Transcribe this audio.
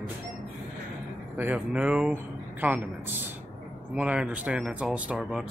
They have no condiments. From what I understand, that's all Starbucks.